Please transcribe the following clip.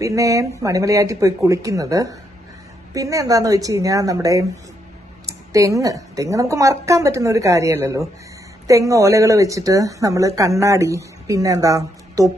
പിന്നെ മണിമലയാറ്റിൽ പോയി കുളിക്കുന്നത്. പിന്നെ എന്താന്ന് വെച്ച് കഴിഞ്ഞാൽ നമ്മുടെ തെങ്ങ് നമുക്ക് മറക്കാൻ പറ്റുന്ന ഒരു കാര്യമല്ലല്ലോ. തെങ്ങ് ഓലകൾ വെച്ചിട്ട് നമ്മൾ കണ്ണാടി, പിന്നെന്താ.